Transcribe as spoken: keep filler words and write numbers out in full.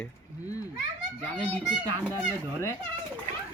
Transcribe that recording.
হুম, জালে নিচে টান টানলে ধরে।